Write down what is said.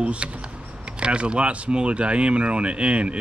Has a lot smaller diameter on the end.